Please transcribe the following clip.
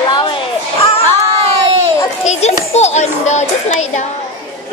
Allow it. Hi. Okay, just put on the, just lie down.